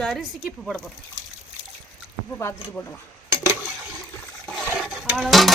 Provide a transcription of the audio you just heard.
அரிசிக்கு உப்பு போட போகிறோம். உப்பு பார்த்துட்டு போடலாம். அவ்வளோதான்.